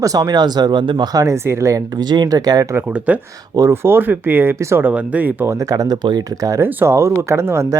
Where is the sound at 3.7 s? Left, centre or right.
Right.